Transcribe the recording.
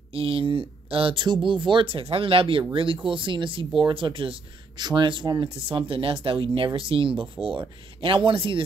In Two Blue Vortex. I think that'd be a really cool scene to see Boruto just transform into something else that we've never seen before. And I want to see the